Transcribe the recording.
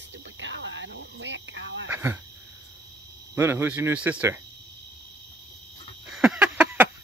Stupid collar. I don't wear collars. Luna, who's your new sister?